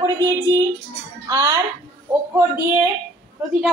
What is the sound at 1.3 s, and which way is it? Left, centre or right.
Speech, centre.